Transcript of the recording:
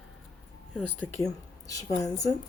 І ось такі швензи.